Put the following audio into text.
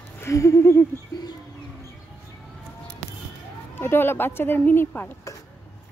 এটা হলো বাচ্চাদের মিনি পার্ক।